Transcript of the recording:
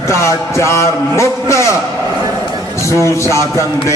भ्रष्टाचार मुक्त सुशासन।